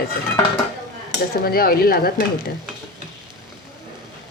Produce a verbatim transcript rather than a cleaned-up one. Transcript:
जसं म्हणजे ऑइली लागत नाही तर.